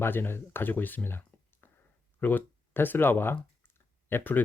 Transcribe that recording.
마진을 가지고 있습니다. 그리고 테슬라와 애플을